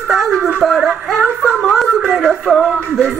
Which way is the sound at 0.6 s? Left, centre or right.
Centre.